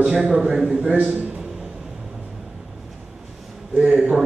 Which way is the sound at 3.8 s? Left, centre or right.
Right.